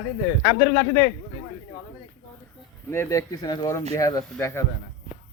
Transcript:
আব্দুল লাঠি দে। নে দেখতেছি না, গরম দেখা যাচ্ছে, দেখা যায় না।